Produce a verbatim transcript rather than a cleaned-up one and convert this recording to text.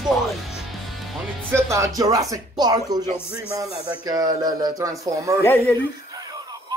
On est ici en Jurassic Park aujourd'hui, man, avec euh, le, le Transformer. Yeah, yeah, lui.